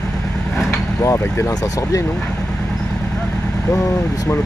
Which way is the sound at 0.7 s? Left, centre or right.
Left.